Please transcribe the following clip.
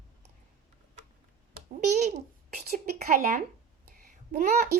Bir küçük bir kalem. Bunu